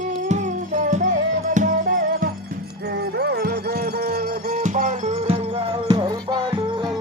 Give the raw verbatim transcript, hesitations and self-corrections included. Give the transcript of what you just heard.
जय देव जय देव जय देव जय देव जय पांडुरंगा Hari पांडुरंगा.